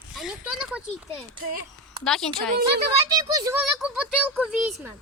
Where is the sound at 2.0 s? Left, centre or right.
Centre.